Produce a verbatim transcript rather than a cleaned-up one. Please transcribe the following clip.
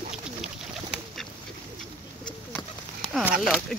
Oh, look, a